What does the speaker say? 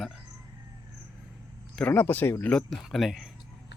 Pero na po sa udlot kani.